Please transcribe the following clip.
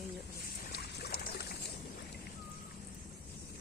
เยอะเลย